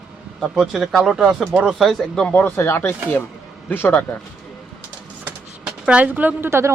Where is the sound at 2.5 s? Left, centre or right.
Left.